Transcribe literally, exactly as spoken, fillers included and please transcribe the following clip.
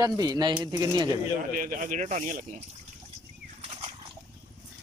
টানবি না এখান থেকে নিয়ে যাবি? আগে টানিয়ে লাগবে।